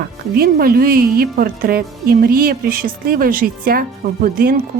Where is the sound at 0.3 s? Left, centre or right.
Right.